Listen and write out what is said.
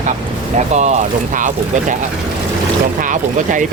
ครับแล้วก็รองเท้าผมก็ใช้